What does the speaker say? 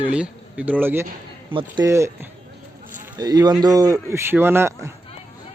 ಹೇಳಿ ಇದರೊಳಗೆ. ಮತ್ತು ಈ ಒಂದು ಶಿವನ.